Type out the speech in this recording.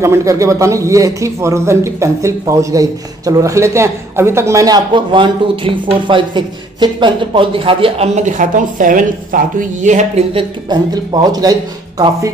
Comment करके बताना। ये थी फ्रोजन की pencil pouch guys. चलो रख लेते हैं। अभी तक मैंने आपको 1 2 3 4 5 6 6 पेंसिल पाउच दिखा दिया। अब मैं दिखाता हूँ 7 सातवीं। ये है प्रिंसेस की pencil pouch guys, काफ़ी।